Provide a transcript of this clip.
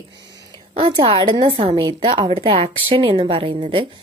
ആ ചാടുന്ന സമയത്ത് അവിടുത്തെ ആക്ഷൻ എന്ന് പറയുന്നത്